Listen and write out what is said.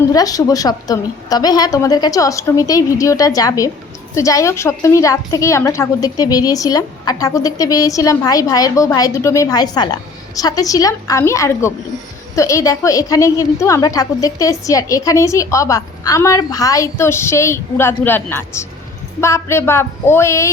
বন্ধুরা, শুভ সপ্তমী। তবে হ্যাঁ, তোমাদের কাছে অষ্টমীতেই ভিডিওটা যাবে। তো যাই হোক, সপ্তমী রাত থেকেই আমরা ঠাকুর দেখতে বেরিয়েছিলাম। আর ঠাকুর দেখতে বেরিয়েছিলাম ভাই, ভাইয়ের বউ, ভাই দুটো মেয়ে, ভাই শালা, সাথে ছিলাম আমি আর গবলু। তো এই দেখো, এখানে কিন্তু আমরা ঠাকুর দেখতে এসেছি। আর এখানে এসেই অবাক, আমার ভাই তো সেই উড়াধুরার নাচ, বাপরে বাপ, ও এই।